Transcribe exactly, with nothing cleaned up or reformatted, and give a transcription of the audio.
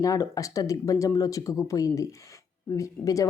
ఈనాడు అష్టదిగ్బంధంలో చిక్కుకుపోయింది. బెజ.